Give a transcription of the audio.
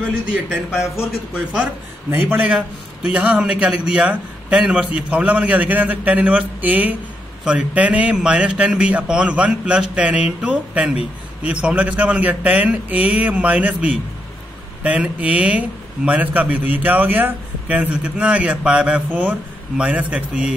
Value दी है tan pi 4 की, तो कोई फर्क नहीं पड़ेगा। तो यहाँ हमने क्या लिख दिया, टेन इनवर्स, ये फॉर्मूला बन गया। देखिए ध्यान से, tan inverse A sorry tan A minus tan B upon 1 plus tan A into tan B। तो ये फॉर्मूला किसका बन गया, tan A minus B, tan A minus का बी। तो ये क्या हो गया, कैंसिल, कितना आ गया pi by 4 minus का एक्स। तो ये।